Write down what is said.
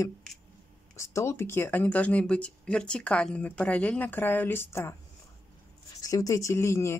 Столбики, они должны быть вертикальными, параллельно краю листа. Если вот эти линии